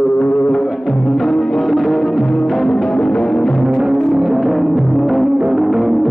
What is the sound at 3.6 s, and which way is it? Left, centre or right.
Music, centre.